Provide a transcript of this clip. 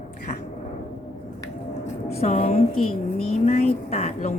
ค่ะ สองกิ่งนี้ไม่ตัดลง